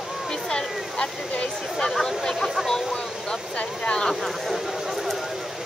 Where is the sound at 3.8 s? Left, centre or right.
Left.